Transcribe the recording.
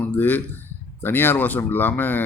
வந்து தனியார் வசம் இல்லாமல்.